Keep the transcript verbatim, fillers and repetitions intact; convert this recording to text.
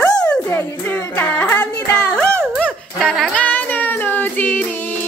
생일 축하합니다. 우, 우. 사랑하는 우진이.